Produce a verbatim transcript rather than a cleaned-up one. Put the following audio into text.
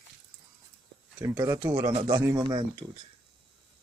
Температура на даний момент тут.